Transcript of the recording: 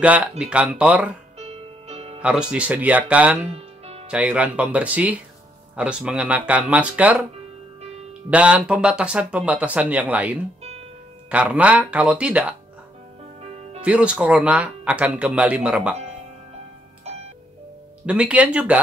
Juga di kantor harus disediakan cairan pembersih, harus mengenakan masker, dan pembatasan-pembatasan yang lain, karena kalau tidak, virus corona akan kembali merebak. Demikian juga